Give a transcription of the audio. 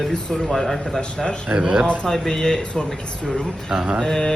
Bir soru var arkadaşlar. Bunu Altay Bey'e sormak istiyorum. Aha.